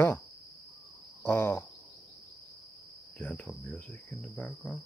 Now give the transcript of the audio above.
Yeah. Gentle music in the background.